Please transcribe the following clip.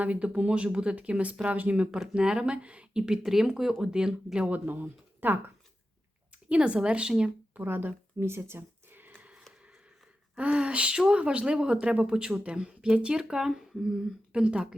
Навіть допоможе бути такими справжніми партнерами і підтримкою один для одного. Так, і на завершення порада місяця. Що важливого треба почути? П'ятірка пентаклів.